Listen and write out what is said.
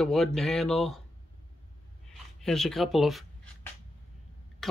The wooden handle. Here's a couple of